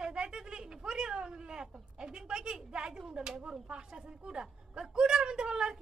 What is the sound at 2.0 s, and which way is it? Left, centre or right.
A woman's voice, right.